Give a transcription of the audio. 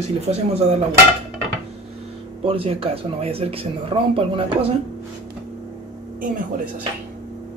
Si le fuésemos a dar la vuelta, por si acaso no vaya a ser que se nos rompa alguna cosa, y mejor es así.